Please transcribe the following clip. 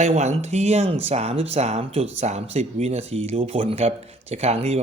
ต้หวันเที่ยง 33.30 วินาทีรู้ผลครับ จะค้างที่